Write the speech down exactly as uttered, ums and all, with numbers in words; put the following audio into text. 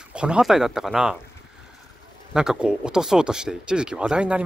この辺りだったかな。なんかこう落とそうとして一時期話題になり